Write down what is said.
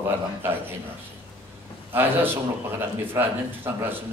Vanram kai theinak si. Isaiah 61 ah mi farah hnen Thuthang ṭha sim